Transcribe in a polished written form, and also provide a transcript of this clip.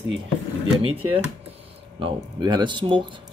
See the deer meat here. Now we had it smoked.